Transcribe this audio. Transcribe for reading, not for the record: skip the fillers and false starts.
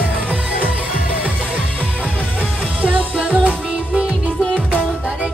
釈迦の耳に説法誰。